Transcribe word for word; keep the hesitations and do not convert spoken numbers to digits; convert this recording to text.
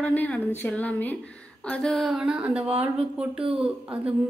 உடனே நடந்துச்சு எல்லாமே. அது ஆனால் அந்த வால்வு போட்டு அது.